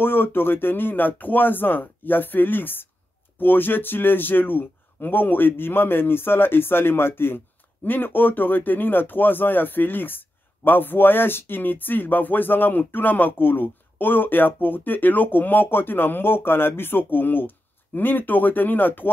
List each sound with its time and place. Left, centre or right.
0.0 s speech: left